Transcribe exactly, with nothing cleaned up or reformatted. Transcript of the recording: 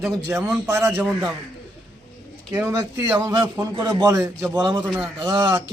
দেখুন, যেমন পায়রা যেমন দাম। কেন ব্যক্তি এমনভাবে ফোন করে বলে যে বলার মতো না দাদা।